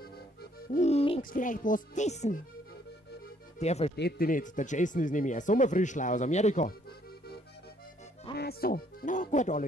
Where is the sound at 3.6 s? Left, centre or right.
Left.